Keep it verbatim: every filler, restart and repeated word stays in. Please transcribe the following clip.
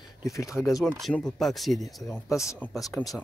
Du filtre à gasoil, sinon on ne peut pas accéder. C'est-à-dire on passe, on passe comme ça.